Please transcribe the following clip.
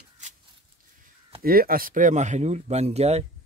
ये स्प्रे महलूल बन गया है।